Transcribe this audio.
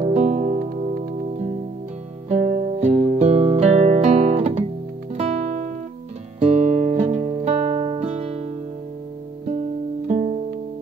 (no speech)